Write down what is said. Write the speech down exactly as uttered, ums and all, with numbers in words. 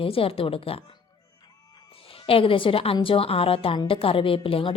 ചേർത്ത് കൊടുക്കുക. ഏകദേശം ഒരു അഞ്ചോ ആറോ തണ്ട് കറിവേപ്പിലയും കൂടി.